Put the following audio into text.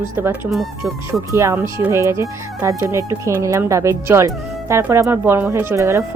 বুঝতে পারছো মুখ চোখ শুকিয়ে আমসি হয়ে গেছে, তার জন্য একটু খেয়ে নিলাম ডাবের জল। তারপরে আমার বড়মশাই চলে গেল।